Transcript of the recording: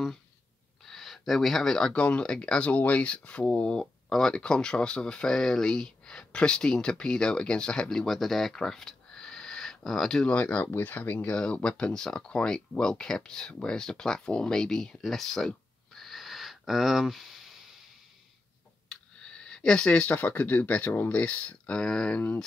There we have it. I've gone, as always, for, I like the contrast of a fairly pristine Tipedo against a heavily weathered aircraft. I do like that with having weapons that are quite well kept, whereas the platform maybe less so. Yes, there's stuff I could do better on this, and